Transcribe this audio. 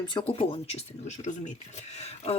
Окуповану частину, ви ж розумієте.